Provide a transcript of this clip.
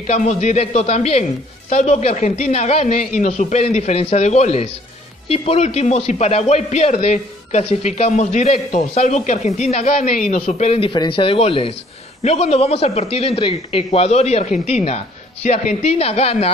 Clasificamos directo también, salvo que Argentina gane y nos supere en diferencia de goles. Y por último, si Paraguay pierde, clasificamos directo, salvo que Argentina gane y nos supere en diferencia de goles. Luego nos vamos al partido entre Ecuador y Argentina. Si Argentina gana,